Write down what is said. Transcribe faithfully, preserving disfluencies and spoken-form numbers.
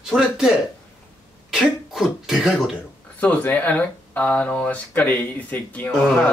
それって結構でかいことやろ。そうですね。あの、あのしっかり移籍金を払